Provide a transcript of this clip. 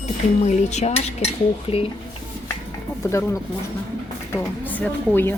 Такі милі чашки, кухлі. Ну, подарунок можна, хто святкує.